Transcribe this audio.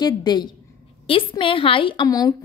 कि दही। इसमें हाई अमाउंट।